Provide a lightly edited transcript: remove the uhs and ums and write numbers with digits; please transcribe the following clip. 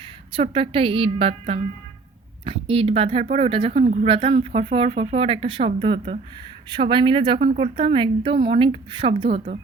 ছোট্ট একটা ইট বাঁধতাম। ইট বাঁধার পরে ওটা যখন ঘোরাতাম ফরফর ফরফর একটা শব্দ হতো। সবাই মিলে যখন করতাম একদম অনেক শব্দ হতো।